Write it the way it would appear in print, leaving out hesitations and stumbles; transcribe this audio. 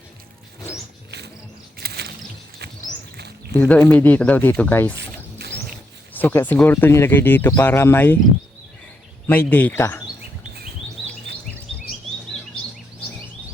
Dito daw, may data daw dito, guys. So kaya siguro ito nilagay dito para may data.